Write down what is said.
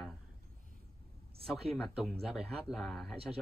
Sau khi mà Tùng ra bài hát là Hãy trao cho.